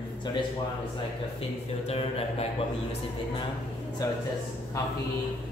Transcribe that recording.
So this one is like a thin filter, like what we use in Vietnam. So it's just coffee.